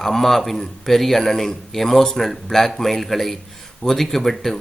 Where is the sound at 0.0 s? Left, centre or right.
Centre.